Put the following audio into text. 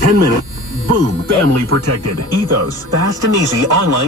10 minutes. Boom. Family protected. Ethos. Fast and easy online.